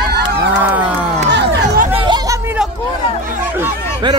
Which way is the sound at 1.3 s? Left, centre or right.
Right.